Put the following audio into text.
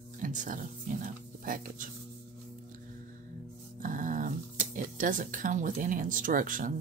Inside of, you know, the package. It doesn't come with any instructions.